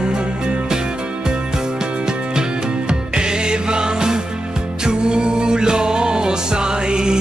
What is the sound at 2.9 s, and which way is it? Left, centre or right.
Music, right.